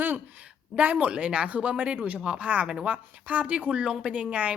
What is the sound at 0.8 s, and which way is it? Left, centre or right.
Speech, right.